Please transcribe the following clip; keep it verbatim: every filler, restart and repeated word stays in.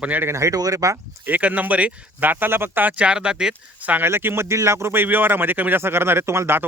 पण या ठिकाणी हाईट वगैरे पहा, एकच नंबर आहे. दाताला फक्त हा चार दात आहेत. सांगायला किंमत दीड लाख रुपये, व्यवहारामध्ये कमी जास्त करणार आहे. तुम्हाला दात.